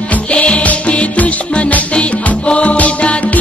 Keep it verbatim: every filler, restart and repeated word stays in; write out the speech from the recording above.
के दुश्मन तै।